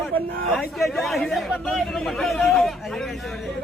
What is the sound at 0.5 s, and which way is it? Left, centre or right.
Speech, centre.